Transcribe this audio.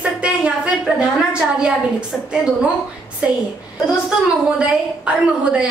सकते हैं या फिर प्रधानाचार्य भी लिख सकते हैं, दोनों सही है। तो दोस्तों महोदय और महोदया।